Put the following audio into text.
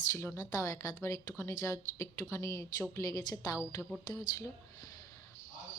ছিল না, তাও এক আধবার একটুখানি চোখ লেগেছে, তাও উঠে পড়তে হয়েছিল।